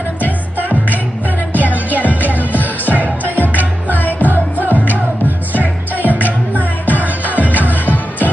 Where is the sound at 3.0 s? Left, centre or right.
Left.